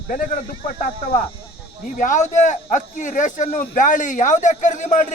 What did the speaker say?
ಬೆಲೆಗಳು ದುಪ್ಪಟ್ಟಾಗ್ತವ. ನೀವು ಯಾವುದೇ ಅಕ್ಕಿ, ರೇಷನ್ನು, ಬ್ಯಾಳಿ ಯಾವುದೇ ಖರೀದಿ ಮಾಡ್ರಿ.